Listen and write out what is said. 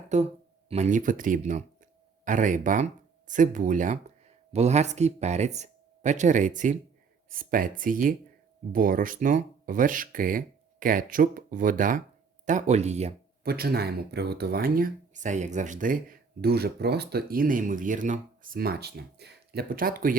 Мені потрібно риба, цибуля, болгарський перець, печериці, спеції, борошно, вершки, кетчуп, вода та олія. Починаємо приготування. Все як завжди, дуже просто і неймовірно смачно. Для початку